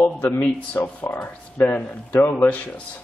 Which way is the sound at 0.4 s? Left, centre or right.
Left.